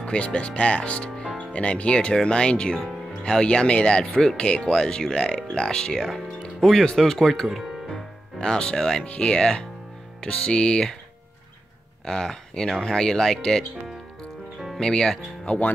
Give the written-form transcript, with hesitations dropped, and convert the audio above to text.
Christmas past, and I'm here to remind you how yummy that fruitcake was you liked last year. Oh yes, that was quite good. Also, I'm here to see, you know, how you liked it. Maybe a